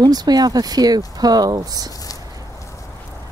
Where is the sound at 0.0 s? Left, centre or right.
Right.